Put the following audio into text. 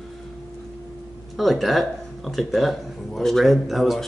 I like that. I'll take that. Little red. That was.